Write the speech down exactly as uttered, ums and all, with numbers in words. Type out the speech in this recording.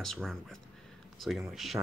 Mess around with. So you can like shine.